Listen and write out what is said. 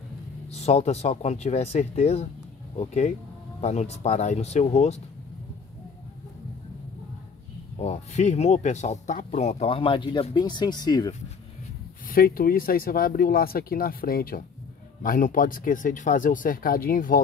Solta só quando tiver certeza, ok? Para não disparar aí no seu rosto. Ó, firmou, pessoal, tá pronto. É uma armadilha bem sensível. Feito isso, aí você vai abrir o laço aqui na frente, ó. Mas não pode esquecer de fazer o cercadinho em volta.